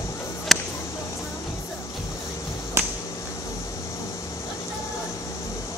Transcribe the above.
Don't stop till your time is up.